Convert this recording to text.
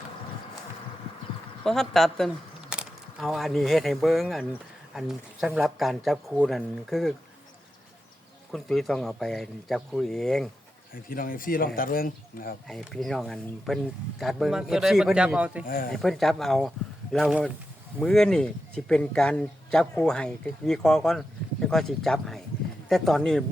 บ่ทันตัดตัวนี้ เอาอันนี้เฮ็ดให้เบิ่งอันสำหรับการจับคู่นั่นคือ คุณตุ้ยต้องเอาไปจับคู่เอง ให้พี่น้อง FC ลองตัดเบิ่งนะครับ ให้พี่น้องอันเพิ่นตัดเบิ่ง มักตัวใด FC เพิ่น เพิ่นจับเอาติ เออ ให้เพิ่นจับเอาเรามื้อนี่สิเป็นการจับคู่ให้วิเคราะห์ก่อนแล้วก็สิจับให้แต่ตอนนี้